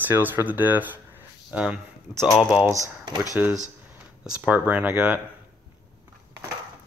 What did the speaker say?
Seals for the diff. It's AllBalls, which is this part brand I got.